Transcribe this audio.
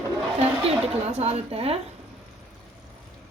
பரட்டி விட்டுக்கலாம் சாதத்தை.